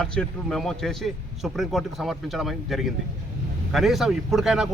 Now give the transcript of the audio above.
Sheet మేము చేసి సుప్రీంకోర్టుకు సమర్పించడం జరిగింది. కనీసం ఇప్పటికైనా.